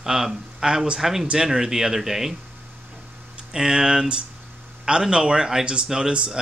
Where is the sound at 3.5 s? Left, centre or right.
Centre.